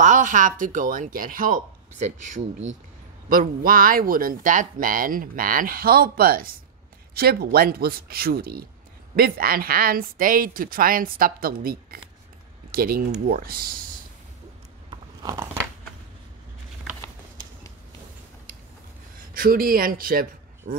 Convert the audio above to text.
I'll have to go and get help, said Truddi. But why wouldn't that man help us? Chip went with Truddi. Biff and Hans stayed to try and stop the leak getting worse. Truddi and Chip